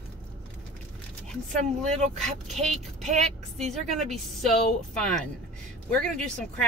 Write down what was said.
And some little cupcake picks. These are going to be so fun. We're going to do some craft.